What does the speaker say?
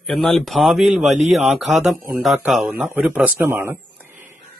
എന്നാൽ ഭാവിയിൽ വലിയ ആഘാതം ഉണ്ടാക്കാവുന്ന ഒരു പ്രശ്നമാണ്.